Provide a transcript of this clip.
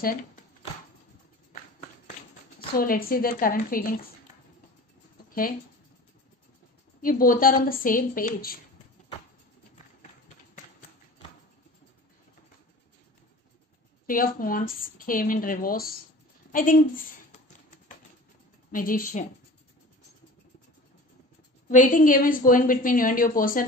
So let's see their current feelings. Okay. You both are on the same page. Three of Wands came in reverse. I think Magician. Waiting game is going between you and your person.